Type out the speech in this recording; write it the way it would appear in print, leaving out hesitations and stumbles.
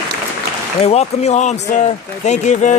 We welcome you home, sir. Thank you very